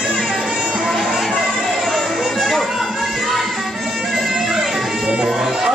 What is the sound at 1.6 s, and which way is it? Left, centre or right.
Music, centre.